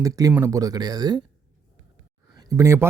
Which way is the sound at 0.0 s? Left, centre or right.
Right.